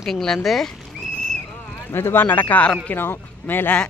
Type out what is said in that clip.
பார்க்கிங்லேருந்து மெதுவாக நடக்க ஆரம்பிக்கணும் மேலே.